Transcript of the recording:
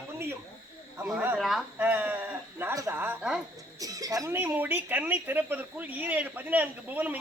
புண்ணியம். ஆமா. நாரதா, கண்ணை மூடி கண்ணை திறப்பதற்குள் 7 14 புவனம்.